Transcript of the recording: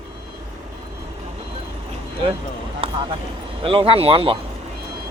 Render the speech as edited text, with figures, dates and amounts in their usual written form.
เอ๊ะ มันลงท่านหมอนบ่?